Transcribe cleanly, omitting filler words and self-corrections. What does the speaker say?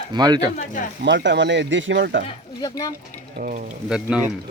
মালটা। মালটা মানে দেশি মালটা? Vietnam. ও। ভিয়েতনাম।